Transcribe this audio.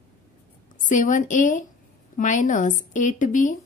7a minus 8b.